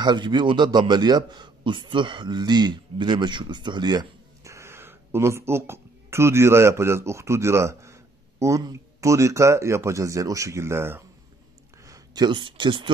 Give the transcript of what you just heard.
Harf gibi o da dammeli yap. Ustuhli. Bine meçhul. Ustuhliye. Ondan sonra uktudira yapacağız. Uktudira. Untulika yapacağız yani o şekilde.